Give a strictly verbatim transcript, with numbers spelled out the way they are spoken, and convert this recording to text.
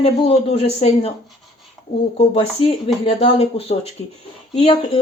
Не було дуже сильно у ковбасі виглядали кусочки. І як